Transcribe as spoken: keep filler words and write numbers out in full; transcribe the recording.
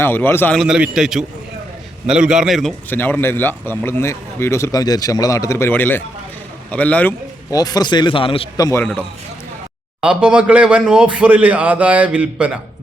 ആ ഒരുപാട് സാധനങ്ങൾ ഇന്നലെ വിറ്റയച്ചു. ഇന്നലെ ഉദ്ഘാടനമായിരുന്നു, പക്ഷേ ഞാൻ അവിടെ ഉണ്ടായിരുന്നില്ല. അപ്പോൾ നമ്മളിന്ന് വീഡിയോസ് എടുക്കാൻ വിചാരിച്ചു. നമ്മളെ നാട്ടിലത്തെ പരിപാടിയല്ലേ. അപ്പോൾ എല്ലാവരും ഓഫർ സെയിൽ സാധനങ്ങൾ ഇഷ്ടം പോലെ ഉണ്ട് കേട്ടോ. അപ്പോൾ മക്കളെ, വൻ ഓഫറിൽ ആദായ വിൽപ്പന.